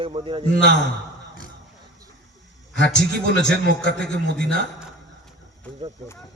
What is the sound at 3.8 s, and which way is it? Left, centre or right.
Speech, left.